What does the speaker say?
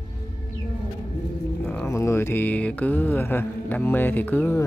Đó, mọi người thì cứ đam mê thì cứ.